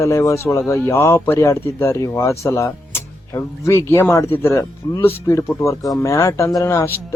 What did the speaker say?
ತಲೈವಾಸ್ ಒಳಗ ಯಾವ ಪರಿ ಆಡ್ತಿದ್ದಾರ್ರಿ. ಹೋದ ಸಲ heavy game ಆಡ್ತಿದ್ರ, full speed foot work, mat ಅಂದ್ರೆ ಅಷ್ಟ.